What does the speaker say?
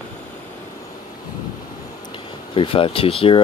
3520.